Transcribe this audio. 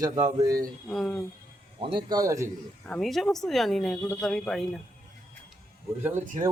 যেতে হবে, অনেক কাজ আছে এগুলো। আমি সমস্ত জানি না, এগুলো তো আমি পারি না। বরিশালে ছেড়ে।